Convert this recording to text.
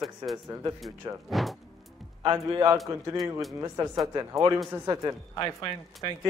Success in the future. And we are continuing with Mr. Sutton. How are you, Mr. Sutton? Hi, fine. Thank you.